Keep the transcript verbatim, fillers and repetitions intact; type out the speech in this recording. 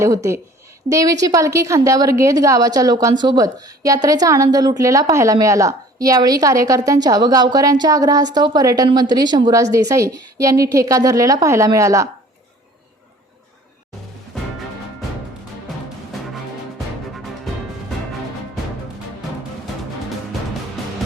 होते. देवीची पालखी खांद्यावर घेत गावाच्या लोकांसोबत यात्रेचा आनंद लुटलेला पाहायला मिळाला. यावेळी कार्यकर्त्यांच्या व गावकऱ्यांच्या आग्रहास्तव पर्यटन मंत्री शंभूराज देसाई यांनी ठेका धरलेला पाहायला मिळाला.